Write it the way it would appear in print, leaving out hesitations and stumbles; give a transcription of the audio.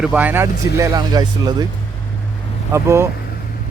ഒരു വയനാട് ജില്ലയിലാണ് ഗൈസ് ഉള്ളത്. അപ്പോൾ